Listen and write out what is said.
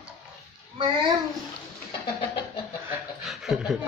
Men.